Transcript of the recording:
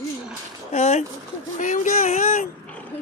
Huh?